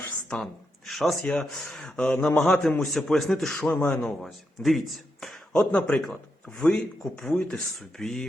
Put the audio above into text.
Стан. Зараз я намагатимуся пояснити, що я маю на увазі. Дивіться, от, наприклад, ви купуєте собі.